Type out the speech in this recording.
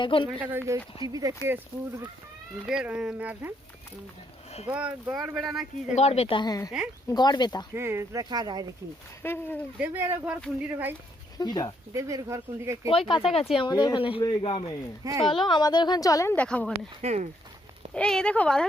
এখন টিভিতে কেশপুর গড় বেড়া না কি? গড়বেতা, হ্যাঁ। হ্যাঁ? গড়বেতা। হ্যাঁ, দেখা যায় দেখি। দেবের ঘর কুন্ডি রে ভাই? কিটা? দেবের ঘর কুন্ডি? ওই কাছাকাছি আমাদের ওখানে। গ্রামে। হ্যাঁ। চলো আমাদের ওখানে চলেন, দেখাবো ওখানে। হ্যাঁ। এই দেখো বাঁধা।